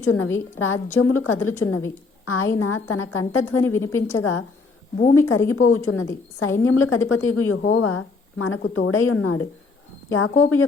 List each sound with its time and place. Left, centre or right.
0.0 s a woman's voice: left